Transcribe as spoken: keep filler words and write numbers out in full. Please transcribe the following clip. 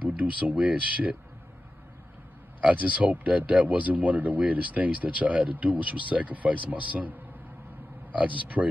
Do some weird shit. I just hope that that wasn't one of the weirdest things that y'all had to do, which was sacrifice my son. I just pray.